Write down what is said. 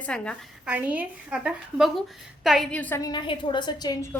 सांगा. आणि आता बघू, काही दिवसांनी ना हे थोडंसं चेंज.